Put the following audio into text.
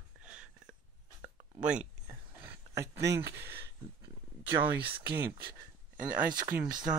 Wait, I think Jolly escaped, and Ice Cream's not.